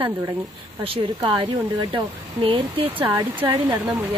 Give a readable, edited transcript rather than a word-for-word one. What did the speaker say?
തുടങ്ങി. പക്ഷെ ഒരു കാര്യമുണ്ട് കേട്ടോ, നേരത്തെ ചാടിച്ചാടി നടന്ന മുയൽ.